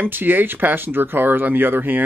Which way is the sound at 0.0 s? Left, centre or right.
Right.